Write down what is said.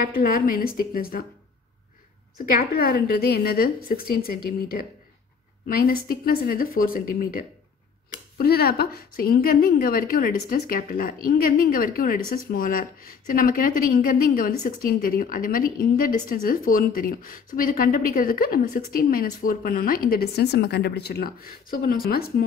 Capital R minus thickness தான். So capital ஆர்ன்றது என்னது? 16 centimetre. Minus thickness என்னது? 4 சென்டிமீட்டர். புரிஞ்சுதாப்பா? ஸோ இங்கேருந்து இங்கே வரைக்கும் உள்ள distance capital R, இங்கேருந்து இங்கே வரைக்கும் உள்ள distance small R. So நமக்கு என்ன தெரியும்? இங்கேருந்து இங்கே வந்து 16 தெரியும். அதே மாதிரி இந்த டிஸ்டன்ஸ் வந்து 4னு தெரியும். ஸோ இப்போ இதை கண்டுபிடிக்கிறதுக்கு நம்ம 16 மைனஸ் 4 பண்ணோம்னா இந்த டிஸ்டன்ஸ் நம்ம கண்டுபிடிச்சிடலாம். ஸோ இப்போ நம்ம